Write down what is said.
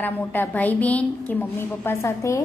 મોટા ભાઈ બહેન કે મમ્મી પપ્પા સાથે.